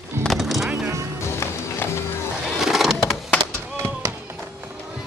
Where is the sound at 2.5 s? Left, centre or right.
Centre.